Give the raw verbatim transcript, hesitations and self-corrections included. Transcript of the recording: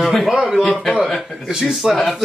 Probably be a lot of fun. And she slaps.